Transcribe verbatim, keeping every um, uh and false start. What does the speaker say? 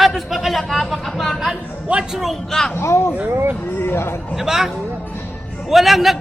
Sapatos pa kaya kapak-apakan? What's wrong ka? Oh, yun. Yan. Di ba? Walang nag